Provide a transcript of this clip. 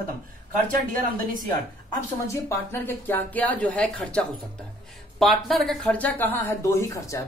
खत्म। खर्चा DR आमदनी CR। अब समझिए पार्टनर के क्या क्या जो है खर्चा हो सकता है। पार्टनर का खर्चा कहाँ है, दो ही खर्चा है।